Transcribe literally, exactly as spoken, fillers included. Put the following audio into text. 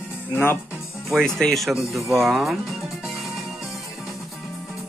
На PlayStation два.